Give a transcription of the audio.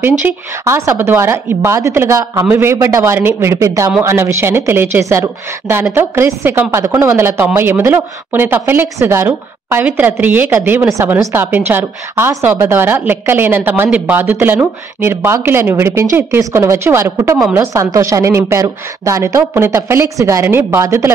స్థాపించి ఆ సభ ద్వారా ఈ బాధితులుగా అమ్మివేయబడ్డ వారిని విడిపిద్దాము అన్న విషయాన్ని తెలియజేశారు. దానితో క్రీస్తు శకం 1198లో పునీత ఫెలిక్స్ గారు పవిత్ర త్రియేక దేవుని సభను స్థాపించారు. ఆ సభ ద్వారా లెక్కలేనంత మంది బాధితులను, నిర్భాగ్యులను విడిపించి తీసుకుని వచ్చి వారి కుటుంబంలో సంతోషాన్ని నింపారు. దానితో పునీత ఫెలిక్స్ గారిని బాధితుల